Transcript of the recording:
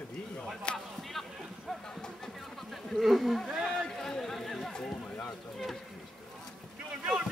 Vi?